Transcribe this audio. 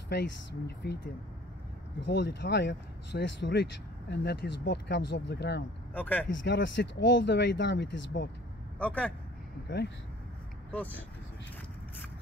Face when you feed him. You hold it higher so as to reach, and that his butt comes off the ground. Okay. He's got to sit all the way down with his butt. Okay. Okay? Close.